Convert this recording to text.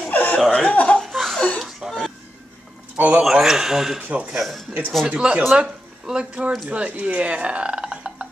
Sorry. Sorry. Oh, that water is going to kill Kevin. It's going to kill him. Look towards the, yeah.